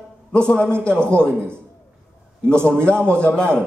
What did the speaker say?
No solamente a los jóvenes, y nos olvidamos de hablar.